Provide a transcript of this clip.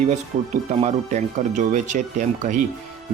દિવસ પૂરતું તમારું ટેન્કર જોવે છે તેમ કહી.